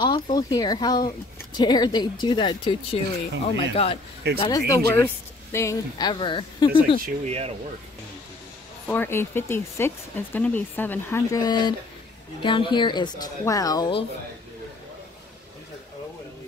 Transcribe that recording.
Awful here. How dare they do that to Chewy? Oh my god. That is the worst thing ever. That's like Chewy out of work. For a 56, it's going to be 700. Down here is 12.